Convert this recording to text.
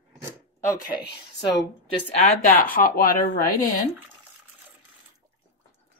Okay, so just add that hot water right in.